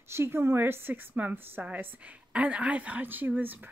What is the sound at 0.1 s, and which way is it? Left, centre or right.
A woman's voice, right.